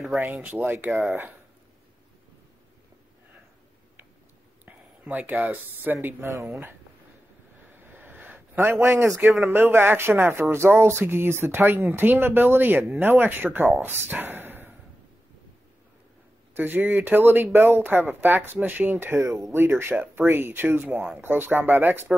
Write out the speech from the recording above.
Range like Cindy Moon. Nightwing is given a move action after resolves. He can use the Titan team ability at no extra cost. Does your utility belt have a fax machine too? Leadership, free, choose one. Close combat expert.